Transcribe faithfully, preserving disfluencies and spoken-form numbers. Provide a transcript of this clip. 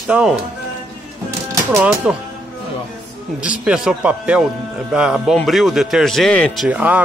Então, pronto. Dispensou papel, bombril, detergente, água.